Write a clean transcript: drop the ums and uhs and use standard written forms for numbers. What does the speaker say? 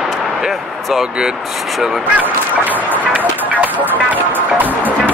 Yeah, it's all good, just chilling.